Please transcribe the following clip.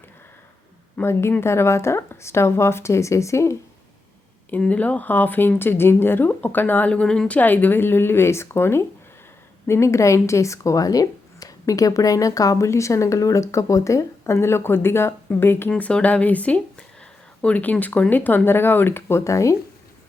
మగ్గిన తర్వాత stove off చేసేసి ఇందులో half inch ginger, ఒక 4 నుంచి 5 వెల్లుల్లి వేసుకొని దీన్ని గ్రైండ్ చేసుకోవాలి. మీకు ఎప్పుడైనా కాబూలీ శనగలు ఉడకకపోతే అందులో కొద్దిగా బేకింగ్ సోడా వేసి ఉడికించుకోండి, తొందరగా ఉడికిపోతాయి.